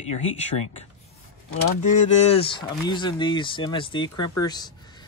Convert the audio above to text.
Your heat shrink. What I did is I'm using these MSD crimpers.